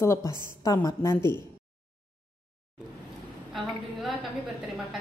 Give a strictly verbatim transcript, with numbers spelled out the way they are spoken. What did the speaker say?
Selepas tamat nanti. Alhamdulillah, kami berterima kasih.